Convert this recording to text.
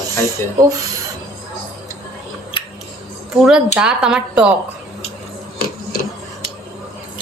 খাইতে। উফ, পুরো দাঁত আমার টক।